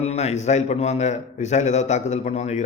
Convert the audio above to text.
இல்லைன்னா இஸ்ராயல் பண்ணுவாங்க, இஸ்ராயல் ஏதாவது தாக்குதல் பண்ணுவாங்க.